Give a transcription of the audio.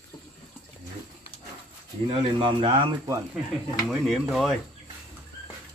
Đấy. Tí nữa lên mâm đá mới cuộn, mới nếm thôi.